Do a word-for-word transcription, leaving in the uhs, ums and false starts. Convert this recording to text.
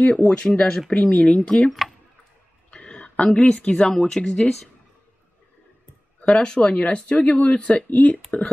Очень даже примиленькие. Английский замочек здесь. Хорошо они расстегиваются и